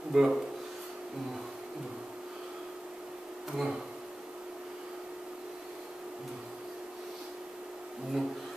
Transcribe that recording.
B. B. B.